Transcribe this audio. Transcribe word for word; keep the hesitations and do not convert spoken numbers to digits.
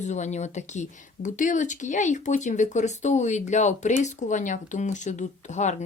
Отакі бутилочки. Я їх потім використовую для оприскування, тому що тут гарний.